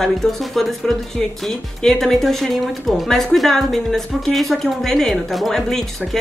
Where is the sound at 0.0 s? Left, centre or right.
Centre.